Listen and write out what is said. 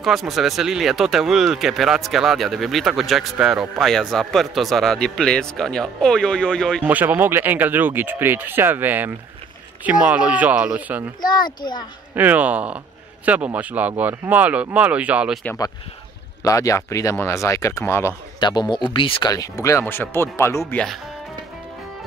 Ko smo se veselili, je tote velike piratske ladje, da bi bili tako Jack Sparrow, pa je zaprto zaradi pleskanja. Oj, oj, oj, oj. Bomo še pa mogli enkrat drugič priti, vse vem. Si malo žalosten. Ladja. Ja, se bomo šla gor. Malo, malo žalosti, ampak ladja, pridemo nazaj kar kmalu, da bomo obiskali. Pogledamo še pod palubje.